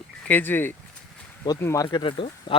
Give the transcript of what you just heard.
KG పోతుంది market rate.